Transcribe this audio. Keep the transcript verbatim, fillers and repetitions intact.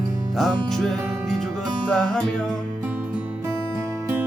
다음 주에 니 죽었다 하면.